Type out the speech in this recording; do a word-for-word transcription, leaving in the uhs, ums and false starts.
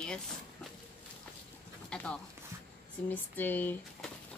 Yes. Ito. Si Mister